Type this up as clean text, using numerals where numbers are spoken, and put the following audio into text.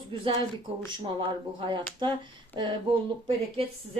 Güzel bir kavuşma var bu hayatta. Bolluk, bereket size.